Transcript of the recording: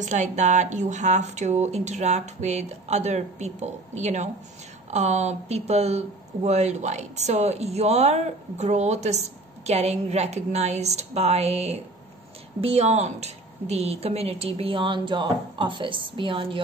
Like that, you have to interact with other people, people worldwide. So your growth is getting recognized by beyond the community, beyond your office, beyond your